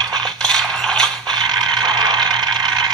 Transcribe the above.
(no speech)